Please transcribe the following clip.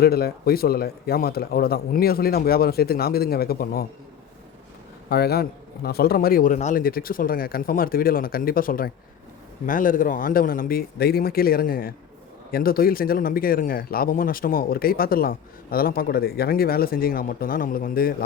திருடலை, பொய் சொல்லலை, ஏமாத்தலை, அவ்வளோதான். உண்மையாக சொல்லி நம்ம வியாபாரம் செய்யறதுக்கு நாம் எதுங்க வெக்க பண்ணோம்? அழகாக நான் சொல்கிற மாதிரி ஒரு 4-5 ட்ரிக்ஸ் சொல்கிறேங்க. கன்ஃபார்மாக அடுத்த வீடியோவில் நான் கண்டிப்பாக சொல்கிறேன். மேலே இருக்கிற ஆண்டவனை நம்பி தைரியமாக கீழே இறங்குங்க. எந்த தொழில் செஞ்சாலும் நம்பிக்கை இருங்க. லாபமோ நஷ்டமோ ஒரு கை பார்த்துடலாம், அதெல்லாம் பார்க்கக்கூடாது. இறங்கி வேலை செஞ்சிங்கன்னா மட்டும்தான் நம்மளுக்கு வந்து.